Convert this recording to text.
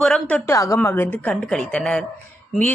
புறம் தொட்டு அகமகிழ்ந்து கண்டு களித்தனர்.